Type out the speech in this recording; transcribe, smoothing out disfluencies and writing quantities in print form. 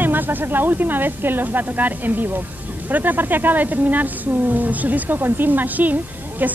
Además va a ser la última vez que los va a tocar en vivo. Por otra parte, acaba de terminar su disco con Tin Machine, que es